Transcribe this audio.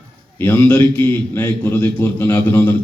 మీ అందరికీ నా యొక్క హృదయపూర్వక అభినందన.